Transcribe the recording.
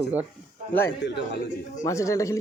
লাই। তেলটা ভালো। মাছের তেলটা খেলি।